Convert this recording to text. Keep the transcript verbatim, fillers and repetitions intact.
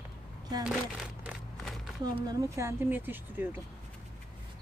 Kendi tohumlarımı kendim yetiştiriyorum.